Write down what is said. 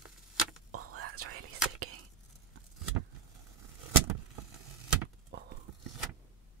Oh, that's really sticky. Oh.